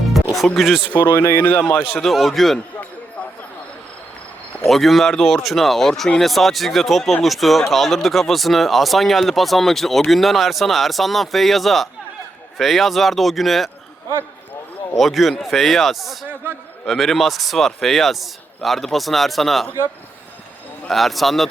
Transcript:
Ufuk Gücü Spor oyuna yeniden başladı. Ogün. Ogün verdi Orçun'a. Orçun yine sağ çizgide topla buluştu. Kaldırdı kafasını. Hasan geldi pas almak için. Ogün'den Ersan'a. Ersan'dan Feyyaz'a. Feyyaz verdi Ogün'e. Ogün, Feyyaz. Ömer'in baskısı var. Feyyaz verdi pasını Ersan'a. Ersan da